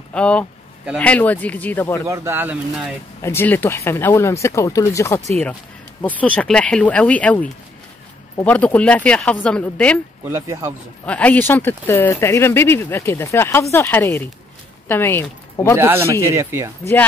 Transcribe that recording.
الكلام ده. حلوة دي، جديدة برضه. في برضه أعلى منها اهي. دي اللي تحفة، من أول ما مسكها قلت له دي خطيرة. بصوا شكلها حلو قوي قوي، وبرده كلها فيها حافظه من قدام. كلها فيها حافظه. اي شنطه تقريبا بيبي بيبقى كده فيها حافظه وحراري. تمام. وبرده ودي أعلى material فيها. دي.